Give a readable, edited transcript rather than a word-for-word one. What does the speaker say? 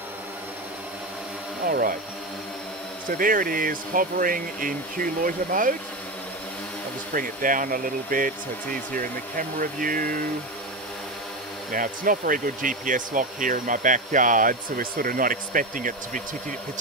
All right, so there it is, hovering in QLoiter mode. I'll just bring it down a little bit so it's easier in the camera view. Now, it's not very good GPS lock here in my backyard, so we're sort of not expecting it to be